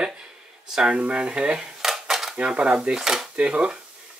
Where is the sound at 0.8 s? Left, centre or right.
Right.